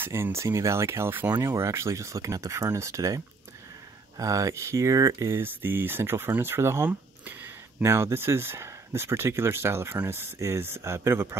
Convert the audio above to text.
In Simi Valley, California. We're actually just looking at the furnace today. Here is the central furnace for the home. Now this particular style of furnace is a bit of a problem.